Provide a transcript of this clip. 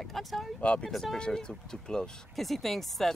I'm sorry. Well, because the picture is too close. Because he thinks that.